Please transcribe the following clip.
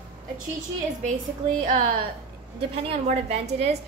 A cheat sheet is basically, depending on what event it is,